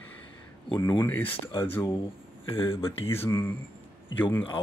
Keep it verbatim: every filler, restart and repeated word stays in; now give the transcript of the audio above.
Und nun ist also äh, bei diesem jungen